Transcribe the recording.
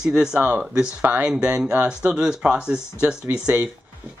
See this fine, then still do this process just to be safe.